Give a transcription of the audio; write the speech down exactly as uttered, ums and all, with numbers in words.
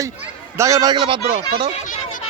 দাগের বাইরে গেলে বাদ বেরো, পাঠাও।